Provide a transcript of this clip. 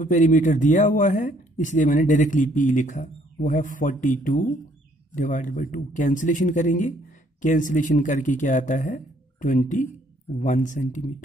Perimeter दिया हुआ है इसलिए मैंने डायरेक्टली P लिखा, वो है 42 divided by 2। Cancellation करेंगे, कैंसिलेशन करके क्या आता है 21 सेंटीमीटर।